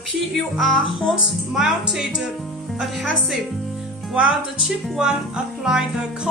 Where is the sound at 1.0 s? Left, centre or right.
Centre.